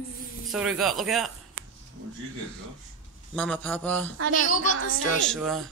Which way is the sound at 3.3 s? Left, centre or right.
Centre.